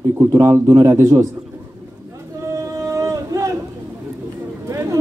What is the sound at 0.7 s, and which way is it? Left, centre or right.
Speech, right.